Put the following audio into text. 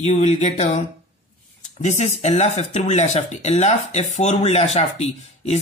You will get this is L of f triple dash of t. L of f4 dash of t is